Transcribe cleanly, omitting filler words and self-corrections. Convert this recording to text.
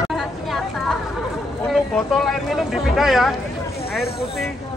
Untuk botol air minum dipindah ya. Air putih.